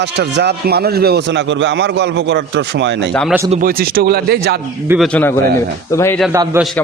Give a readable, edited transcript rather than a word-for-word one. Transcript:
Master, জাত মানুষ বিবেচনা করবে, আমার গল্প করার তো সময় নেই। আমরা শুধু বৈশিষ্ট্যগুলো দিই, জাত বিবেচনা করে নেবে। তো ভাই, এটার দাঁত বয়স?